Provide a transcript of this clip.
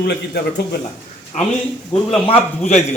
গরুগুলো কিনতে আপনারা ঠকবেন না। আমি গরুগুলো মাপ বুঝাই দিলাম।